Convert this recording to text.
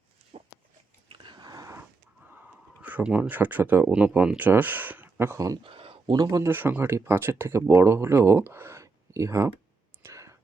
সমান 7 7 49। এখন 49 সংখ্যাটি 5-এর থেকে বড় হলেও ইহা